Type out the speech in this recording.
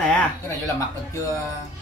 Nè. Cái này vô làm mặt được chưa?